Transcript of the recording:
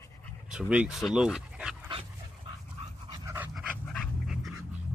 Tariq, salute.